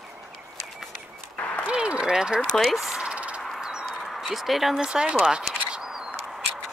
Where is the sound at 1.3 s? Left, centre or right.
Left.